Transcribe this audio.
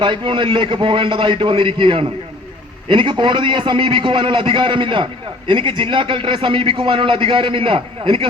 ട്രൈബ്യൂണലിലേക്ക് പോകേണ്ടതായിട്ട് വന്നിരിക്കുകയാണ്. എനിക്ക് കോടതിയെ സമീപിക്കുവാനുള്ള അധികാരമില്ല. എനിക്ക് ജില്ലാ കളക്ടറെ സമീപിക്കുവാനുള്ള അധികാരമില്ല. എനിക്ക്